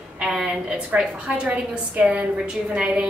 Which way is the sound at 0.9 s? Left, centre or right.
Centre.